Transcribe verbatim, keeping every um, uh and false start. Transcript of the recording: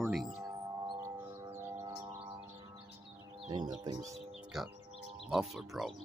Morning. Dang, that thing's got muffler problem.